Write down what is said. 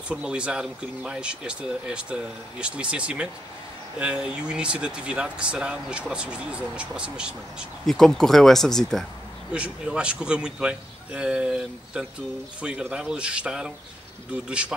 Formalizar um bocadinho mais este licenciamento e o início da atividade, que será nos próximos dias ou nas próximas semanas. E como correu essa visita? Eu acho que correu muito bem, portanto foi agradável, eles gostaram do espaço.